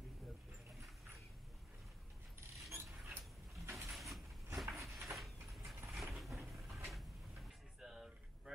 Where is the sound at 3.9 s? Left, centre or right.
Centre.